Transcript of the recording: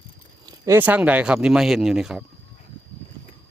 เอ๊ะช่างใดครับนี่มาเห็นอยู่นี่ครับ